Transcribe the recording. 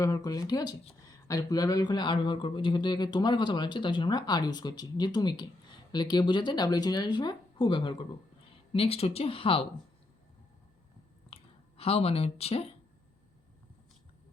ব্যবহার করলে, ঠিক আছে? আর প্লুরাল ব্যবহার করলে আর ব্যবহার করবো। যেহেতু একে তোমার কথা বলা হচ্ছে, তার জন্য আমরা আর ইউজ করছি, যে তুমি কে। তাহলে কে বোঝাতে WH হিসেবে হু ব্যবহার করবো। নেক্সট হচ্ছে how. How মানে হচ্ছে